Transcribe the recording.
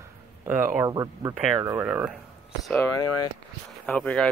Or repaired or whatever. So anyway, I hope you guys